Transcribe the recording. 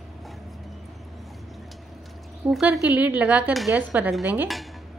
Cooker की lead लगाकर gas पर रख देंगे।